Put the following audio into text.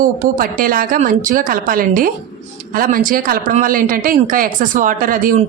ఉప్పు పట్టేలాగా మంచిగా కలపాలండి. అలా మంచిగా కలపడం వల్ల ఏంటంటే ఇంకా ఎక్సెస్ వాటర్ అది.